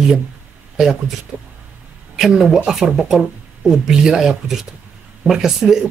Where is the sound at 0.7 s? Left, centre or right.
Centre.